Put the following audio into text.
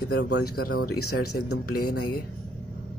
की तरफ बल्ज कर रहा है और इस साइड से एकदम प्लेन है ये।